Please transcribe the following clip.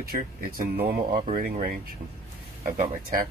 It's in normal operating range. I've got my tach.